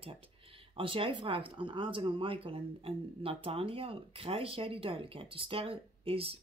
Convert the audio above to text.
Hebt. Als jij vraagt aan aartsengel Michael en Nathaniel, krijg jij die duidelijkheid. De sterren is